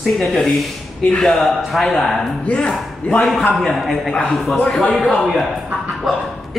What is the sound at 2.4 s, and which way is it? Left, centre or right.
Speech, left.